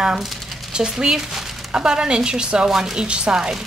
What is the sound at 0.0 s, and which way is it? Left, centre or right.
Speech, centre.